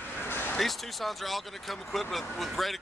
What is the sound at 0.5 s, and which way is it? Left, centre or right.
Speech, centre.